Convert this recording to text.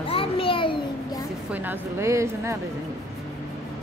É minha linda. Se foi no azulejo, né, Luiz Henrique?